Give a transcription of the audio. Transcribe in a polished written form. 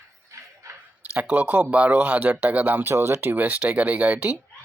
1,12,000 টাকা দাম চাওয়া হচ্ছে টিভিএস স্ট্রাইকার এই গাড়িটি।